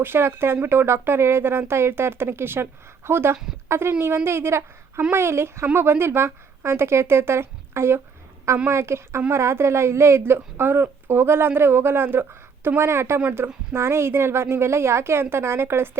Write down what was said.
ಹುಷಾರಾಗ್ತಾರೆ ಅಂದ್ಬಿಟ್ಟು ಡಾಕ್ಟರ್ ಹೇಳಿದಾರೆ ಅಂತ ಹೇಳ್ತಾ ಇರ್ತಾನೆ ಕಿಶನ್. ಹೌದಾ, ಆದರೆ ನೀವೊಂದೇ ಇದ್ದೀರಾ, ಅಮ್ಮ ಎಲ್ಲಿ, ಅಮ್ಮ ಬಂದಿಲ್ವಾ ಅಂತ ಕೇಳ್ತಿರ್ತಾರೆ. ಅಯ್ಯೋ ಅಮ್ಮ ಯಾಕೆ, ಅಮ್ಮ ರಾತ್ರೆಲ್ಲ ಇಲ್ಲೇ ಇದ್ಲು, ಅವರು ಹೋಗಲ್ಲ ಅಂದರೆ ಹೋಗಲ್ಲ ಅಂದರು, ತುಂಬಾ ಹಠ ಮಾಡಿದ್ರು, ನಾನೇ ಇದ್ದೀನಲ್ವ, ನೀವೆಲ್ಲ ಯಾಕೆ ಅಂತ ನಾನೇ ಕಳಿಸ್ದೆ.